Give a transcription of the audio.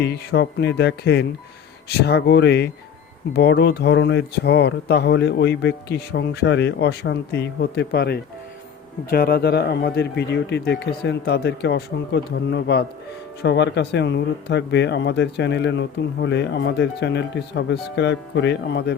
স্বপ্নে দেখেন সাগরে বড় ধরনের ঝড়, তাহলে ওই ব্যক্তির সংসারে অশান্তি হতে পারে। যারা যারা আমাদের ভিডিওটি দেখেছেন তাদেরকে অসংখ্য ধন্যবাদ। সবার কাছে অনুরোধ থাকবে, আমাদের চ্যানেলে নতুন হলে আমাদের চ্যানেলটি সাবস্ক্রাইব করে আমাদের।